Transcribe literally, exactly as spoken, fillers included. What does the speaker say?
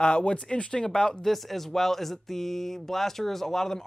Uh, what's interesting about this as well is that the blasters, a lot of them